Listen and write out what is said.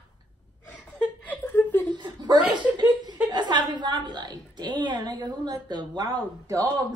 That's how people I be like, damn, nigga, who let the wild dogs